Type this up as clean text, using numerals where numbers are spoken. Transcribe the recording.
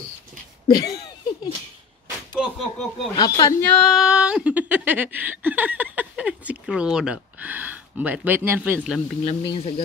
Go, go, go, go. Apa nyong? Si Crow daw. Bait-bait niyan, friends. Lambing-lambing sa.